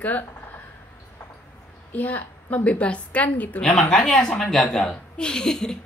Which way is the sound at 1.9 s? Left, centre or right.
Left.